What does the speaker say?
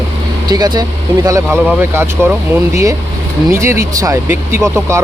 ঠিক আছে, তুমি তাহলে ভালোভাবে কাজ করো মন দিয়ে, নিজের ইচ্ছায়, ব্যক্তিগত।